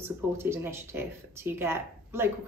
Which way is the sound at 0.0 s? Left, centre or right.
Centre.